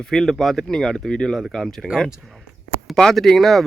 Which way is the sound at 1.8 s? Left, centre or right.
Centre.